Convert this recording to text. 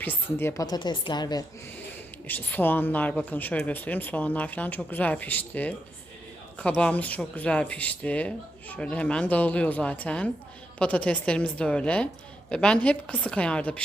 Pişsin diye patatesler ve işte soğanlar, bakın şöyle göstereyim. Soğanlar falan çok güzel pişti. Kabağımız çok güzel pişti. Şöyle hemen dağılıyor zaten. Patateslerimiz de öyle. Ve ben hep kısık ayarda pişiriyorum.